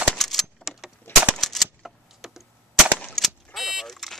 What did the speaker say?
Kind of hard.